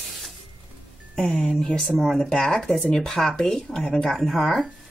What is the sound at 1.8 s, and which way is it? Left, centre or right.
Speech, centre.